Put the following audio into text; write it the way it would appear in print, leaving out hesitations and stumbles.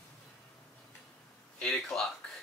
8 o'clock.